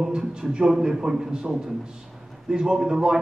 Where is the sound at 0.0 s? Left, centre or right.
Centre.